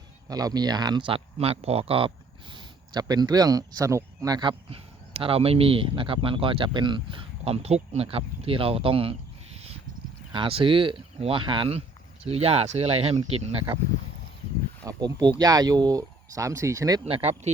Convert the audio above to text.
ถ้าเรามีอาหารสัตว์มากพอก็ จะเป็นเรื่องสนุกนะครับ ถ้าเราไม่มีนะครับ มันก็จะเป็นความทุกข์นะครับ ที่เราต้องหาซื้อหัวอาหารซื้อหญ้าซื้ออะไรให้มันกินนะครับ ผมปลูกหญ้าอยู่ 3-4 ชนิดนะครับที่